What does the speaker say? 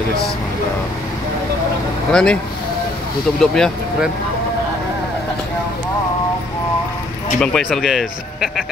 Guys, mantap. Keren nih. Tutup dopnya, keren. Di Bang Faisal guys.